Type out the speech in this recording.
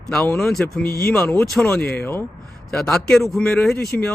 나오는 제품이 25,000원이에요. 자, 낱개로 구매를 해주시면.